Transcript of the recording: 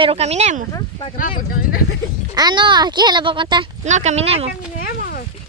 Pero caminemos. Ah, no, aquí se les voy a contar. No, caminemos. Caminemos.